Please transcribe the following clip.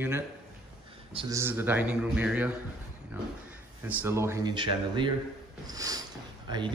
Unit. So this is the dining room area, you know, it's the low hanging chandelier. You